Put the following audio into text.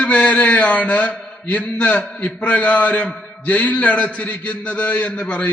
പേരെയാണ് ഇന്ന് ഇപ്രകാരം ജയിലിലടച്ചിരിക്കുന്നത് എന്ന് പറയുന്നത്.